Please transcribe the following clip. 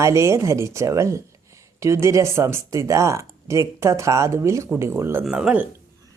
മാലയെ ധരിച്ചവൾ. രുധിരസംസ്ഥിത, രക്തധാതുവിൽ കുടികൊള്ളുന്നവൾ.